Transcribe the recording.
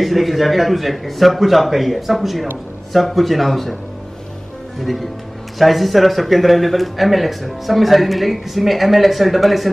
से लेके Z तक सब कुछ आपका ही है, सब कुछ इन हाउस है, सब कुछ इन हाउस है। ये देखिए साइजेस सर सबके अंदर available, M L XL सब में साइज मिलेगी, किसी में M L XL, double XL।